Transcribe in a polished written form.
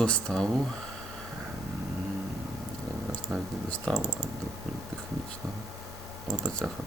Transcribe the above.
Ставу. Зараз навіть не до ставу, а до політехнічного. От оця.